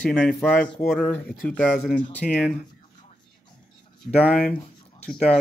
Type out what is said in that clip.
1995 quarter, a 2010 dime, 2000.